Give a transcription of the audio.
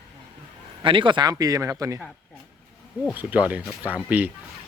อันนี้ก็3 ปีใช่ไหมครับต้นนี้ ครับครับ โอ้สุดยอดเลยครับ3 ปี